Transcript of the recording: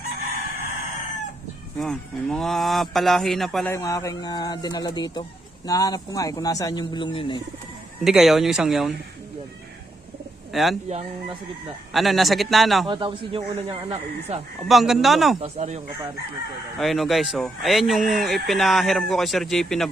Yan, may mga palahi na pala yung aking dinala dito. Nahanap ko nga eh kung nasaan yung bulong yun eh. Hindi kaya yung isang yaon. Ayan. Yung nasa gitna. Ano, nasa gitna no? Oh, tapos yun yung una niyang anak, yung isa. Aba, ang ganda no. Tapos ari yung kapares nito. Ayun oh guys, oh. Ayan yung ipinahiram ko kay Sir JP na.